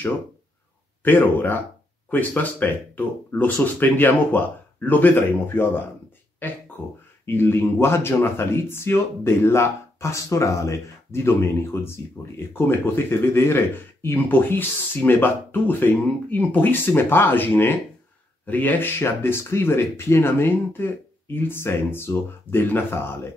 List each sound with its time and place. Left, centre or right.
1.0 s speech: left